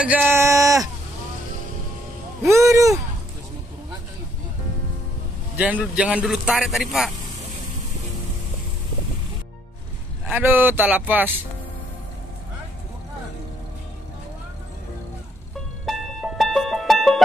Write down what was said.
Astaga. Waduh. Jangan dulu tarik tadi, Pak. Aduh, talapas.